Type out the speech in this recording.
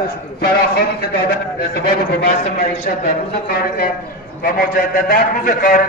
فراخوانی که دادن ارتباط با بحث معیشت و روز کارگر و مجددا روز کارگر.